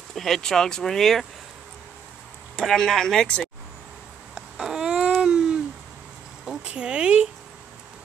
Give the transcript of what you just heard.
Hedgehogs were here, but I'm not Mexican. Okay.